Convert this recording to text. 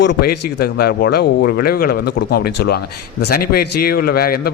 பயிற்சிக்கு தகுந்தாற் போல் ஒவ்வொரு விளைவுகளை வந்து கொடுக்கும் அப்படின்னு சொல்லுவாங்க. இந்த சனி பயிற்சியோ இல்லை வேறு எந்த